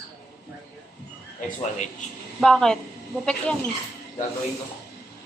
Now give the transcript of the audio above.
S1H. Bakit? Defect yan eh. Gagawin ko.